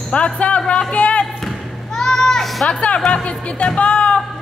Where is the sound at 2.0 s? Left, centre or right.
Centre.